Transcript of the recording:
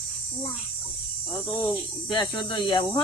હવે તો હું ભેંસો દોઈ આવું હો.